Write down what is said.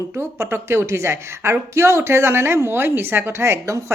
পটককৈ উঠি যায়। আৰু কিয় উঠে জানেনে? মই মিছা কথা একদম।